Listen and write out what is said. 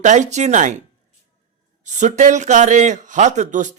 तुटायची नाही. सुटेल का रे हात दोस्ती.